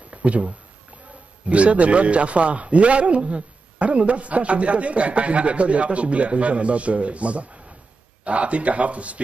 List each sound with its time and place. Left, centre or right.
0.1 s a man's voice: right